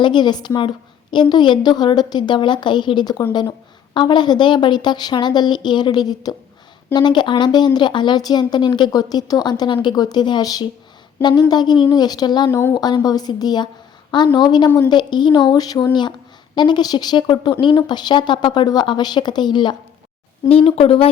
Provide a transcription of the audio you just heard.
ಮಲಗಿ ರೆಸ್ಟ್ ಮಾಡು ಎಂದು ಎದ್ದು ಹೊರಡುತ್ತಿದ್ದವಳ ಕೈ ಹಿಡಿದುಕೊಂಡನು. ಅವಳ ಹೃದಯ ಬಡಿತ ಕ್ಷಣದಲ್ಲಿ ಏರಿಳಿದಿತ್ತು. ನನಗೆ ಅಣಬೆ ಅಂದರೆ ಅಲರ್ಜಿ ಅಂತ ನಿನಗೆ ಗೊತ್ತಿತ್ತು ಅಂತ ನನಗೆ ಗೊತ್ತಿದೆ ಹರ್ಷಿ. ನನ್ನಿಂದಾಗಿ ನೀನು ಎಷ್ಟೆಲ್ಲ ನೋವು ಅನುಭವಿಸಿದ್ದೀಯ. ಆ ನೋವಿನ ಮುಂದೆ ಈ ನೋವು ಶೂನ್ಯ. ನನಗೆ ಶಿಕ್ಷೆ ಕೊಟ್ಟು ನೀನು ಪಶ್ಚಾತ್ತಾಪ ಪಡುವ ಅವಶ್ಯಕತೆ ಇಲ್ಲ. ನೀನು ಕೊಡುವ.